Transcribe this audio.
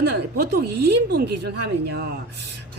저는 보통 2인분 기준 하면요.